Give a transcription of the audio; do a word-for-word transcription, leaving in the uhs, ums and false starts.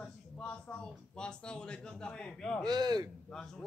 Și pe asta o, pe asta o legăm de acolo. Băi!